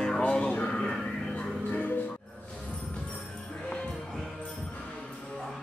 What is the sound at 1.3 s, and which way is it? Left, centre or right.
Music, left.